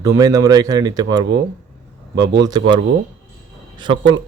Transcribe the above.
Domain আমরা এখানে নিতে পারবো বা বলতে পারবো সকল।